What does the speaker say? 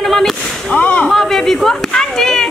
Mummy, म बेबीको aunty.